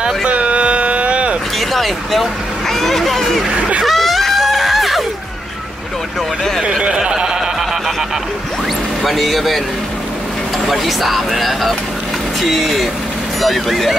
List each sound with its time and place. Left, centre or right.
0.0 s a sound: right
1.7 s speech: centre
3.5 s speech: right
3.8 s screaming: centre
6.8 s a sound: centre
9.0 s speech: centre
10.7 s speech: centre